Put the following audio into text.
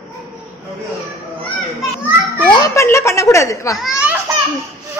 ஓபன்ல பண்ண கூடாது, வா.